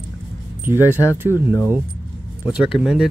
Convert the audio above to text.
Do you guys have to? No. What's recommended?